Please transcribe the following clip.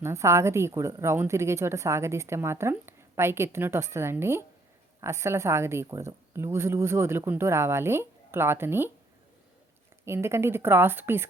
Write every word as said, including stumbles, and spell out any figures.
సాగదీయకూడదు. Round తిరిగే చోట సాగదీస్తే మాత్రం పైకి ఎత్తినట్టు వస్తుందండి. అస్సలు సాగదీయకూడదు. లూజు లూజు వదులుకుంటూ రావాలి క్లాత్ని, ఎందుకంటే ఇది క్రాస్ పీస్.